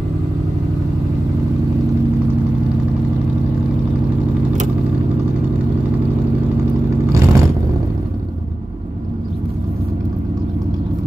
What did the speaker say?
(no speech)